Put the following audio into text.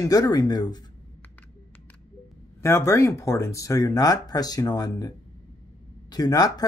And go to remove. Now, very important, so you're not pressing on, to not press.